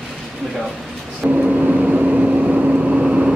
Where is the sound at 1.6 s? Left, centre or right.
Centre.